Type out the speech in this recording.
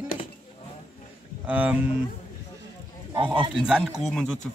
Auch oft in Sandgruben und so zu